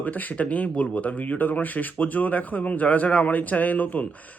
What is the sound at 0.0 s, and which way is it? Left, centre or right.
Speech, left.